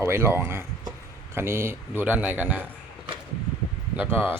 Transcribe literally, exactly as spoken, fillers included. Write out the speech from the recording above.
เอาไว้ลองนะ คราวนี้ดูด้านในกันนะ แล้วก็